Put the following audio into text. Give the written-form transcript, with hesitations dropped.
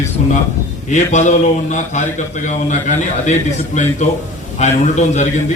తీసుకున్నా, ఏ పదవిలో ఉన్నా, కార్యకర్తగా ఉన్నా కానీ అదే డిసిప్లైన్ తో ఆయన ఉండటం జరిగింది.